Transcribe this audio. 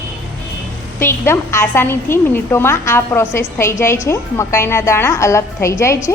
તો એકદમ આસાનીથી મિનિટોમાં આ પ્રોસેસ થઈ જાય છે, મકાઈના દાણા અલગ થઈ જાય છે.